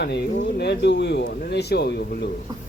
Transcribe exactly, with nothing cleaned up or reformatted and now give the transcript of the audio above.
နေဟိုနဲတိုးဝေးပေါ့နည်းနည်းလျှော့ပြီးဘလို့။